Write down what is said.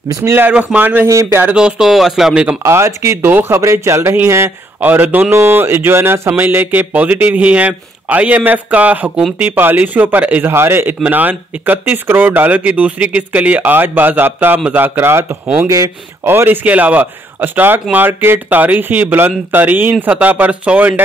बिस्मिल्लाहिर्रहमानिर्रहीम। प्यारे दोस्तों अस्सलाम वालेकुम। आज की दो खबरें चल रही हैं और दोनों जो है ना समझ ले के पॉजिटिव ही हैं। IMF का हुकूमती पॉलिसियों पर इजहार इत्मीनान, 31 करोड़ डॉलर की दूसरी किस्त के लिए आज बाज़ाब्ता मुज़ाकरात होंगे। और इसके अलावा स्टॉक मार्केट तारीखी बुलंद तरीन सतह पर 100 इंडेक्स।